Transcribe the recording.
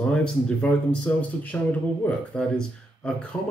Lives and devote themselves to charitable work. That is a common